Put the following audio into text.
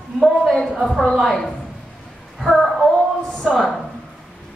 Moment of her life, her own son.